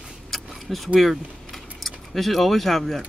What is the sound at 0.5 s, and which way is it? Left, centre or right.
Vehicle, centre.